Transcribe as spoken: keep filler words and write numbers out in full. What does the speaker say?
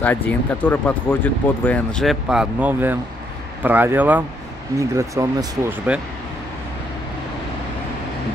Один, который подходит под вэ эн жэ по новым правилам миграционной службы.